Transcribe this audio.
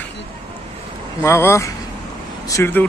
मावा सीट।